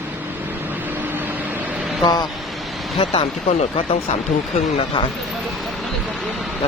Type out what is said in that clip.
ก็ ถ้าตามที่กำหนดก็ต้อง3 ทุ่มครึ่งนะคะ